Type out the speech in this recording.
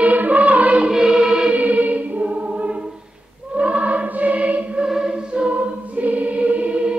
Voinicul, doar cei când subțire.